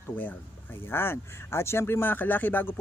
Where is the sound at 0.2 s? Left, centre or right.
Left.